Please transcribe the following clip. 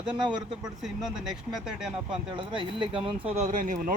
ಅದನ್ನು ಹೊರತುಪಡಿಸಿ ಇನ್ನೊಂದು ನೆಕ್ಸ್ಟ್ ಮೆಥಡ್ ಏನಪ್ಪ ಅಂತ ಹೇಳಿದ್ರೆ, ಇಲ್ಲಿ ಗಮನಿಸೋದಾದ್ರೆ ನೀವು.